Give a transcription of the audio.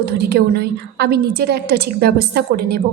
চৌধুরীকেও নয়। আমি নিজের একটা ঠিক ব্যবস্থা করে নেব।